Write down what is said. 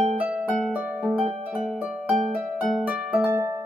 (no speech)